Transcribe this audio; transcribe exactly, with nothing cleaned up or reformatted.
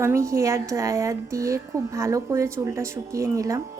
আমি hair dryer দিয়ে খুব ভালো করে চুলটা শুকিয়ে নিলাম।